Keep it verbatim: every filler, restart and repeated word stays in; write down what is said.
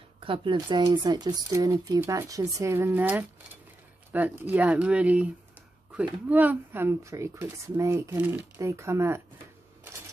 Couple of days, like just doing a few batches here and there. But yeah, really quick. Well, I'm pretty quick to make, and they come at